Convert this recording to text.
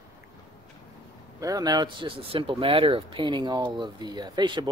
Well, now it's just a simple matter of painting all of the fascia